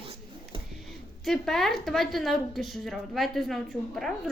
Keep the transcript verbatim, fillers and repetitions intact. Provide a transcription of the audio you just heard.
Тепер давайте на руки що зробимо. Давайте знову цю вправу.